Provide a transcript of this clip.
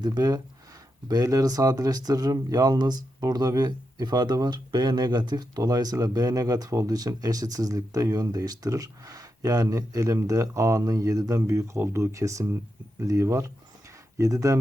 7b. B'leri sadeleştiririm. Yalnız burada bir ifade var. B negatif. Dolayısıyla B negatif olduğu için eşitsizlikte yön değiştirir. Yani elimde A'nın 7'den büyük olduğu kesinliği var. 7'den